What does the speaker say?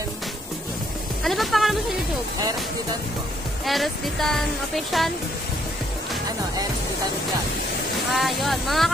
Ano ba pangalan mo sa YouTube? Eros Ditan po. Eros Ditan Official? Ano, Eros Ditan Vlog. Ah, yun. Mga